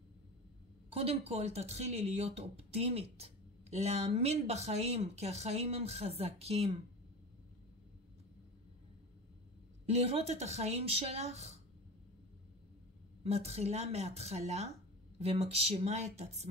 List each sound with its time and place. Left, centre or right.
0.9 s speech: right
9.8 s speech: right
13.2 s speech: right